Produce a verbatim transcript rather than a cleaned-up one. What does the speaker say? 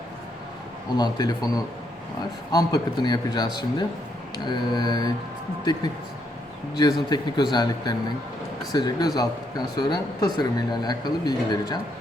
Olan telefonu var. Unpacked'ını yapacağız şimdi. Ee, teknik cihazın teknik özelliklerini kısaca göz attıktan sonra tasarımıyla alakalı bilgi vereceğim.